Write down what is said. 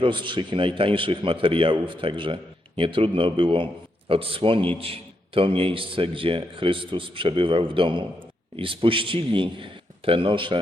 Najprostszych i najtańszych materiałów, także nie trudno było odsłonić to miejsce, gdzie Chrystus przebywał w domu. I spuścili te nosze.